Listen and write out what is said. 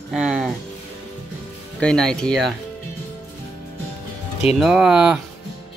Cây này thì nó.